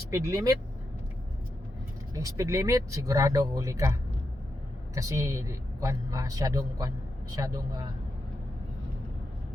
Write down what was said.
Speed limit. Yung speed limit, sigurado huli ka. Kasi kwan, masyadong.